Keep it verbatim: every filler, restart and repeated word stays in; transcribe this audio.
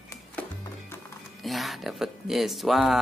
Ya, dapat yes. Wow.